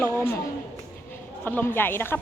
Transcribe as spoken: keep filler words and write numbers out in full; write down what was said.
ลม พัดลมใหญ่นะครับ